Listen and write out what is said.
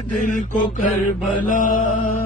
दिल को करबला।